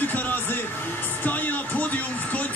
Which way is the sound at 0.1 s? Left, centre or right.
Left.